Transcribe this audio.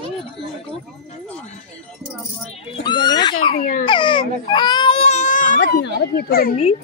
झगड़ा कर दिया। आवत नहीं, आवत नहीं तोरे।